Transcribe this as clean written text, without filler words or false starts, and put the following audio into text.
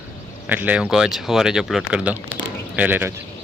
એટલે હું કહું આજ સવારે જ અપલોડ કરી દઉં વહેલે રોજ.